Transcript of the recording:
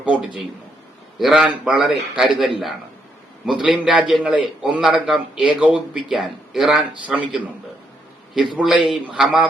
Report ചെയ്യുന്നു. Iran വളരെ കരുതലിലാണ്. മുസ്ലിം രാജ്യങ്ങളെ ഒന്നടങ്കം ഏകോപിപ്പിക്കാൻ ഇറാൻ ശ്രമിക്കുന്നുണ്ട്. ഹിസ്ബുള്ളയെയും ഹമാസ്.